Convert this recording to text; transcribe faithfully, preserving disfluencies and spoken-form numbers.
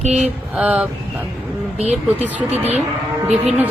কে বিয়ের প্রতিশ্রুতি দিয়ে বিভিন্ন।